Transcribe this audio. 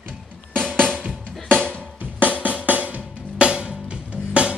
(no speech)